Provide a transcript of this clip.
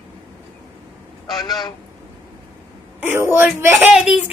Oh no. What man? He's